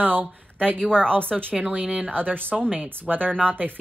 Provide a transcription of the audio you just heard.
Know that you are also channeling in other soulmates, whether or not they